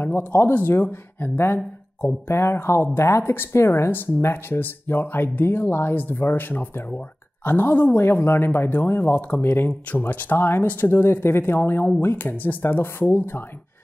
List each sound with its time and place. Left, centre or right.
0.0 s speech: left